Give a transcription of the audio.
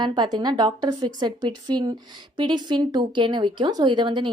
பார்த்தீங்கன்னா doctor fixed பிடிஃபின் 2Kன்னு விற்கும். So இதை வந்து நீங்கள்